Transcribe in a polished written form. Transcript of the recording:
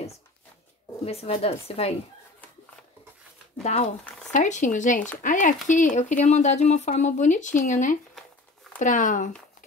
Vamos ver se vai dar, ó, certinho, gente. Aí aqui eu queria mandar de uma forma bonitinha, né? Pra...